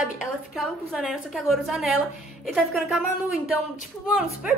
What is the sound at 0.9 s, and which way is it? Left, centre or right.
A woman's voice, centre.